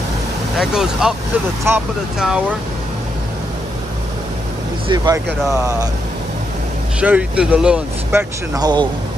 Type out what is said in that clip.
That goes up to the top of the tower. Let me see if I could show you through the little inspection hole.